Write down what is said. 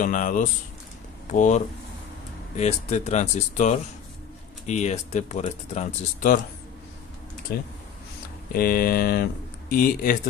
Por este transistor y este por este transistor, ¿sí? Y este